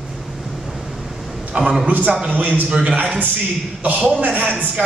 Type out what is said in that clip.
I'm on a rooftop in Williamsburg and I can see the whole Manhattan skyline.